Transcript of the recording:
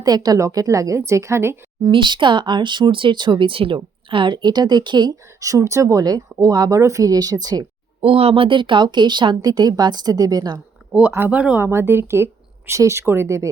একটা লকেট লাগে যেখানে মিশকা আর সূর্যের ছবি ছিল। আর এটা দেখেই সূর্য বলে, ও আবারও ফিরে এসেছে, ও আমাদের কাউকে শান্তিতে বাঁচতে দেবে না, ও আবারও আমাদেরকে শেষ করে দেবে।